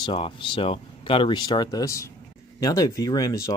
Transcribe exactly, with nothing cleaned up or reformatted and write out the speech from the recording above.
Off. So gotta restart this. Now that V RAM is off,